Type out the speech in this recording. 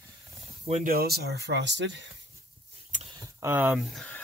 Windows are frosted.